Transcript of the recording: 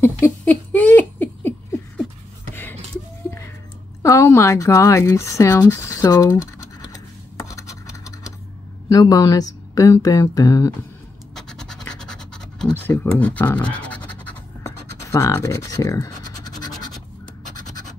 Oh my God, you sound so... No bonus. Boom, boom, boom. Let's see if we can find a 5X here.